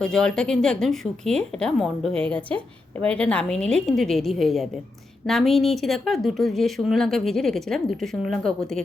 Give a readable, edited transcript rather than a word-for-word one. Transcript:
তো জলটা কিন্তু একদম শুকিয়ে এটা মন্ড হয়ে গেছে। এবার এটা নামিয়ে নিলেই কিন্তু রেডি হয়ে যাবে। নামিয়ে নিয়েছি দেখো, আর দুটো যে শুকনো লঙ্কা ভেজে রেখেছিলাম, দুটো শুকনো লঙ্কা উপর থেকে।